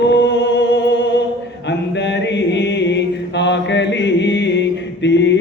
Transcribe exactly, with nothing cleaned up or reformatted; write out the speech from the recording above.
అందరి ఆకలి.